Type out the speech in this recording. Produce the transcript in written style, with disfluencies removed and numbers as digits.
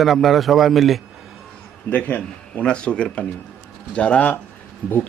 আপনারা সবাই মিলে। দেখেন ওনার চোখের পানি। যারা।